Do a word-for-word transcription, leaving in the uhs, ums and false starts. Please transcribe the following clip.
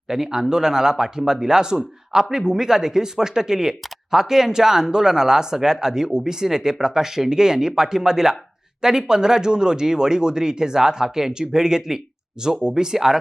त्यांनी आंदोलनाला पाठिंबा दिला असून आपली भूमिका देखील स्पष्ट केली आहे. हाके यांच्या आंदोलनाला सगळ्यात आधी ओबीसी नेते प्रकाश शेंडगे यांनी पाठिंबा दिला. त्यांनी पंधरा जून रोजी वडीगोद्री इथे जात हाके यांची भेट घेतली. जो ओबीसी.